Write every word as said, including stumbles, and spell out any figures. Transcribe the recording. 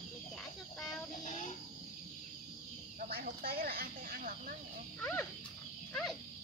Mày trả cho tao đi. Rồi mày hụt tay cái là ăn ăn lọt nó. À, à.